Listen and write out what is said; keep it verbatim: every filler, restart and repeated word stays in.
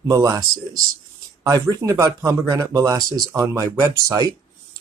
molasses. I've written about pomegranate molasses on my website.